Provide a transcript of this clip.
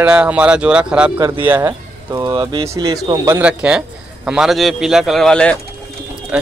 हमारा जोड़ा ख़राब कर दिया है, तो अभी इसीलिए इसको हम बंद रखे हैं। हमारा जो ये पीला कलर वाले।